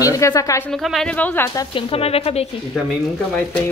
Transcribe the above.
Que essa caixa nunca mais vai usar, tá? Porque nunca mais vai caber aqui. E também nunca mais tem